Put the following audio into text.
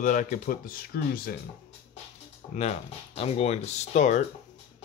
That I can put the screws in. Now, I'm going to start.